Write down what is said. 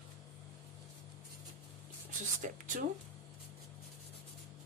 So step 2.